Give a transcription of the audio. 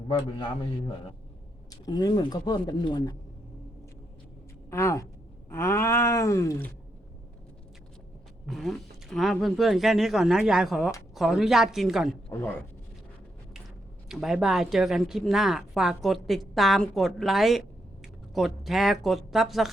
ว่าเป็นน้ำไม่เฉยๆนะ อันนี้เหมือนเขาเพิ่มจำนวนอ่ะ อ้าวอ้าว อ้าวเพื่อนๆแค่นี้ก่อนนะ ยายขออนุญาตกินก่อน อร่อย bye bye เจอกันคลิปหน้า ฝากกดติดตามกดไลค์ กดแชร์ กด subscribe.